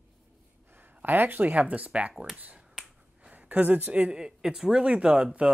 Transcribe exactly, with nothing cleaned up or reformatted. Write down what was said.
I actually have this backwards because it's it, it's really the, the.